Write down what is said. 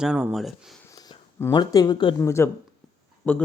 જાણવા મળે. મળતી વિગત મુજબ.